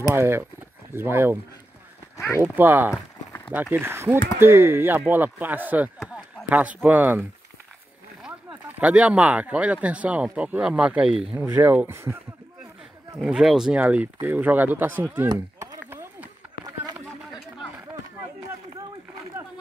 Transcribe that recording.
Ismael. Opa! Dá aquele chute e a bola passa raspando. Cadê a maca? Olha, atenção, procura a maca aí. Um gelzinho ali, porque o jogador tá sentindo.